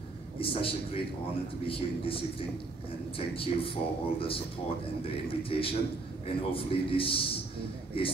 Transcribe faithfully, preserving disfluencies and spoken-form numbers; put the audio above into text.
It's such a great honor to be here in this evening, and thank you for all the support and the invitation. And hopefully this is.